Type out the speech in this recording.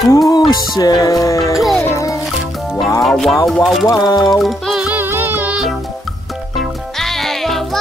Buset. Wow, wow, wow, wow.